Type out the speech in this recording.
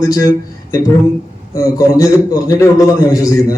സംബന്ധിച്ച് എപ്പോഴും കുറഞ്ഞിട്ടേ ഉള്ളൂ എന്നാണ് ഞാൻ വിശ്വസിക്കുന്നത്.